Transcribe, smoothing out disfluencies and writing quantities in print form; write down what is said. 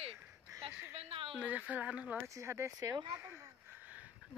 Tá chovendo na Nós já foi lá no lote, já desceu.